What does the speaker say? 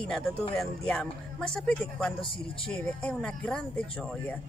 Da dove andiamo? Ma sapete, quando si riceve è una grande gioia.